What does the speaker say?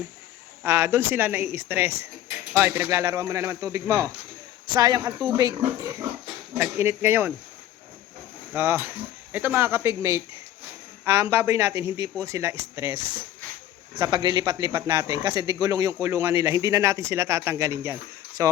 Doon sila nai-stress. Ay, pinaglalaruan mo na naman tubig mo. Sayang ang tubig. Tag-init ngayon. Ito mga kapigmate, ang baboy natin hindi po sila stress sa paglilipat-lipat natin kasi digulong yung kulungan nila, hindi na natin sila tatanggalin dyan. So,